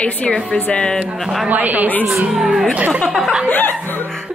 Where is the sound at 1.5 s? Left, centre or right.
Right.